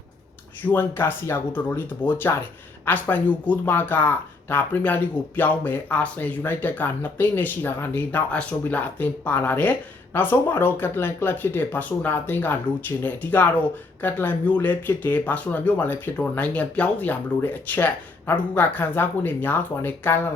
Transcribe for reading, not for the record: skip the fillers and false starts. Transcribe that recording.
ယူအန်ဂါစီယာကိုတော်တော်လေးသဘောကျတယ်။အက်စပန်ယိုဂိုးသမားကဒါပရီးမီးယားလိကိုပြောင်းမယ်။ အာဆင်နယ်ယူနိုက်တက်က2သိန်းနဲ့ရှိတာကနေနောက်အက်စတွန်ဗီလာအသင်းပါလာတယ်။နောက်ဆုံးမှာတော့ကက်တလန်ကလပ်ဖြစ်တဲ့ဘာစီလိုနာအသင်းကလိုချင်တယ်။အဓိကတော့ကက်တလန်မြို့လည်းဖြစ်တယ်၊ဘာစီလိုနာမြို့မှာလည်းဖြစ်တော့နိုင်ငံပြောင်းစရာမလိုတဲ့အချက်၊နောက်တစ်ခုကခံစားခွင့်တွေများစွာနဲ့ကမ်းလှမ်း